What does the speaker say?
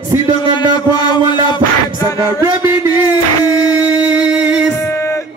Sit down and a go on the vibes and a reminisce.